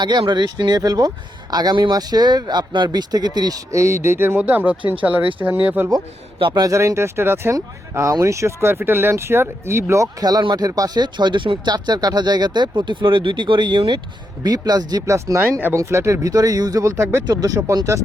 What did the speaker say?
আগে আমরা রেজিস্ট্রি নিয়ে ফেলবো। আগামী মাসের আপনার 20 থেকে 30 এই ডেটের মধ্যে আমরা হচ্ছে ইনশাল্লাহ রেজিস্ট্রেশন নিয়ে ফেলবো। তো আপনারা যারা ইন্টারেস্টেড আছেন, 1900 স্কোয়ার ফিটের ল্যান্ড শেয়ার, ই ব্লক, খেলার মাঠের পাশে 6.44 কাঠা জায়গাতে প্রতি ফ্লোরে দুইটি করে ইউনিট, B+G+9 এবং ফ্ল্যাটের ভিতরে ইউজেবল থাকবে 1450।